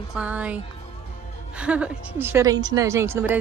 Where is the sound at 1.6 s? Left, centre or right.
Centre.